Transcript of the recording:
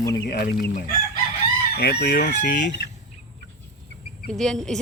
Muna kay Aling Mimay. Ito yung si Hindi yan.